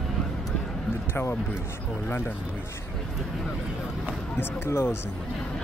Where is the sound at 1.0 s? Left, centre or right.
Left.